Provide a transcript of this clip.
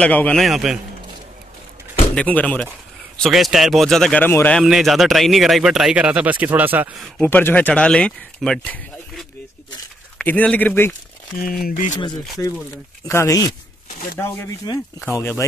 लगा होगा ना यहाँ पे, देखूं गर्म हो रहा है। So guys tyre बहुत ज़्यादा गर्म हो रहा है, हमने ज़्यादा ट्राई नहीं करा, एक बार ट्राई करा था बस कि थोड़ा सा ऊपर जो है चढ़ा लें, बट इतनी जल्दी ग्रिप गई। बीच में से, सही बोल रहे हैं। कहाँ गई? गड्ढा हो गया बीच में। कहाँ हो गया भाई?